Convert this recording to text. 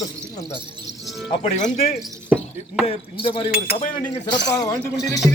வந்தார். அப்படி வந்து இந்த மாதிரி ஒரு சபையில நீங்க சிறப்பாக வாழ்ந்து கொண்டிருக்கிறீர்கள்.